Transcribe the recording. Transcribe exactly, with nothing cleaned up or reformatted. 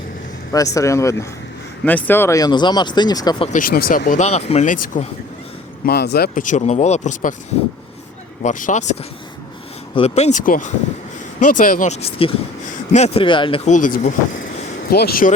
Весь район видно. Не з цього району, Замарстинівська, фактично вся Богдана Хмельницького, Мазепи, Чорновола проспект, Варшавська, Липинського. Ну, це я знову ж таки з таких нетривіальних вулиць, бо площу.